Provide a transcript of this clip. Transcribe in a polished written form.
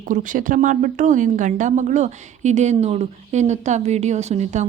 ಕುರುಕ್ಷೇತ್ರ ಮಾಡಿಬಿಟ್ರು ನಿನ್ನ ಗಂಡ ಮಗಳು, ಇದೇನು ನೋಡು ಎನ್ನುತ್ತಾ ವಿಡಿಯೋ ಸುನೀತಾ.